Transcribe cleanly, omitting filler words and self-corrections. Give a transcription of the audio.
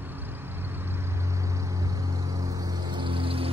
(no speech)